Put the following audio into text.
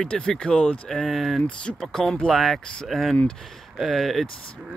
Difficult and super complex, and it's